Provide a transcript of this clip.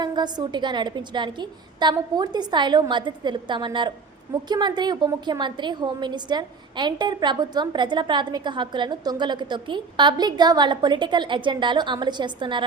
సూటిగా నడిపించడానికి తాము పూర్తి స్థాయిలో మద్దతు తెలుపుతామన్నారు. ముఖ్యమంత్రి, ఉప ముఖ్యమంత్రి, home minister, entire ప్రభుత్వం ప్రజల ప్రాథమిక హక్కులను తుంగలోకి తొక్కి పబ్లిక్గా వాళ్ళ పొలిటికల్ ఎజెండాలు అమలు చేస్తున్నారు.